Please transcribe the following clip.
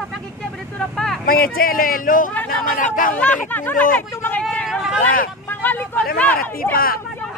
Mangecek elok-elok, nak madagang model itu doh. Lah. Lai mangarati, Pak?